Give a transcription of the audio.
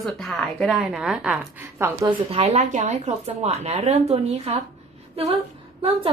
สุดท้ายก็ได้นะ อ่ะสองตัวสุดท้ายลากยาวให้ครบจังหวะนะ เริ่มตัวนี้ครับ หรือว่าเริ่มจาก